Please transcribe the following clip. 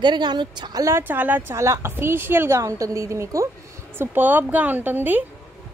దగ్గరగాను చాలా చాలా చాలా అఫీషియల్గా ఉంటుంది. ఇది మీకు సూపర్బ్గా ఉంటుంది.